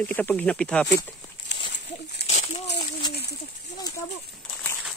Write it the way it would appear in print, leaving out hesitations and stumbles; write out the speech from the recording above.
Kita paghinapit-hapit.